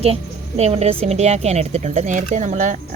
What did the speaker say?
Okay, ഇവിടെ ഒരു cement ചാക്ക് ഞാൻ എടുത്തിട്ടുണ്ട്. നേരത്തെ നമ്മൾ